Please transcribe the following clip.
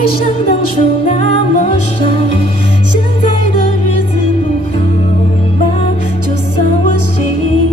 像当初那么傻，现在的日子不好吗？就算我心。